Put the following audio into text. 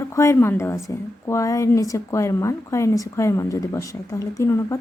ক্ষয়ের মান দেওয়া আছে, কয়ের নিচে কয়ের মান, ক্ষয়ের নিচে ক্ষয়ের মান যদি বসাই তাহলে 3 অনুপাত।